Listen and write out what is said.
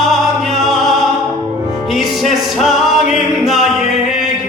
이 세상은 나에게.